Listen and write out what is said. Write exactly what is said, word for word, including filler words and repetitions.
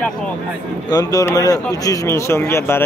o'n to'rt million uch yuz ming so'mga.